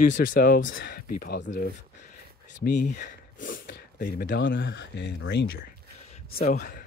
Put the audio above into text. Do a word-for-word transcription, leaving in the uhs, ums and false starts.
Introduce ourselves, be positive. It's me, Lady Madonna, and Ranger. So.